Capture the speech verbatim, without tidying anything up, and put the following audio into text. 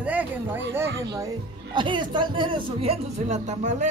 Déjenlo ahí, déjenlo ahí. Ahí está el nene subiéndose en la tamalera.